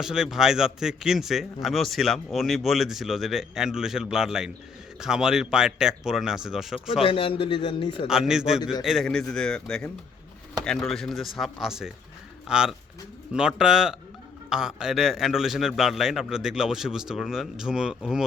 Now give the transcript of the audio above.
আসলে ভাই যার থেকে কিনছে, আমিও ছিলাম, উনি বলে দিছিল যে এটা অ্যান্ডোলেশন ব্লাড লাইন, খামারির পায়ের ট্যাগ পরানো আছে দর্শক। আর নিচ দিয়ে এই দেখেন, নিচ দিয়ে দেখেন অ্যান্ডোলেশনের যে ছাপ আছে। আর নটটা এটা অ্যান্ডোলেশনের ব্লাড লাইন, আপনারা দেখলে অবশ্যই বুঝতে পারবেন। হুমো।